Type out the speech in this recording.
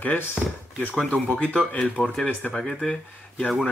¿Qué es? Y os cuento un poquito el porqué de este paquete y alguna.